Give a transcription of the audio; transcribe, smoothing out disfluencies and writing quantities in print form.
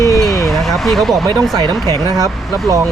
นี่นะครับพี่เขาบอกไม่ต้องใส่น้ำแข็งนะครับ รับรอง